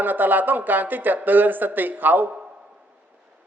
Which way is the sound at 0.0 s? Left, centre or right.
Right.